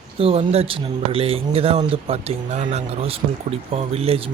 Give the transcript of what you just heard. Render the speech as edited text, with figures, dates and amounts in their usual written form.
இது வந்தாச்சு நண்பர்களே. இங்கே தான் வந்து பார்த்திங்கன்னா நாங்கள் ரோஸ் மில்க் குடிப்போம். வில்லேஜ்.